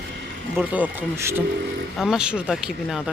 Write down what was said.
Burada okumuştum. Ama şuradaki binada.